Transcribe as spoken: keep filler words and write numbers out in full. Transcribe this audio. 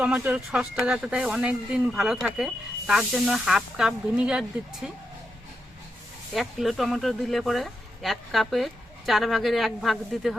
টমেটোর সসটা যাতে তাই অনেক দিন ভালো থাকে, তার জন্য half cup vinegar দিচ্ছি। এক কিলো টমেটো দিলে পরে এক কাপের চার ভাগের এক ভাগ দিতে হবে।